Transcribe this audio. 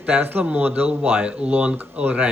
Tesla Model Y Long.